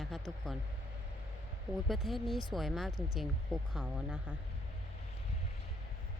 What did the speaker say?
นะคะทุกคน อุ้ยประเทศนี้สวยมากจริงๆภูเขานะคะ